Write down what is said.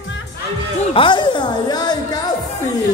Ay, ay, ay, casi.